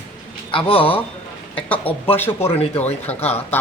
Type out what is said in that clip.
Abo ekta obbhashe porinito wngwi thangkha.